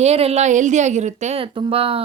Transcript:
Hair ಎಲ್ಲ ಹೆಲ್ದಿಯಾಗಿರುತ್ತೆ ತುಂಬ.